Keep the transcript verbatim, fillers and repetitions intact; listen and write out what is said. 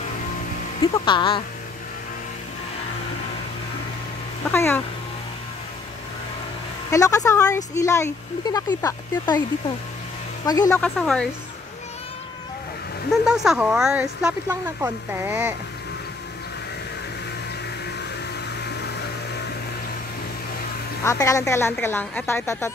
Dito ka. Ba kaya? Hello ka sa horse, Eli. Hindi ka nakita. Dito tayo, dito. Mag-hello ka sa horse. Doon daw sa horse. Lapit lang ng konti. Ah, teka lang, teka lang, teka lang. Ito, ito, ito.